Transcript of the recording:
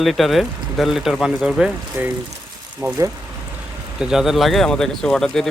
লিটারে 1.5 লিটার পানি ধরবে এই মগে। তো যাদের লাগে আমাদের কাছে অর্ডার দিয়ে।